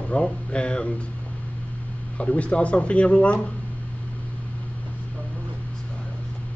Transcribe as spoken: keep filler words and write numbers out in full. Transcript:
And how do we style something, everyone? Styles.